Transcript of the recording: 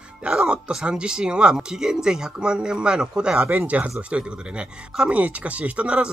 で、アガモットさん自身は、紀元前100万年前の古代アベンジャーズの一人ということでね、神に近しい人ならず。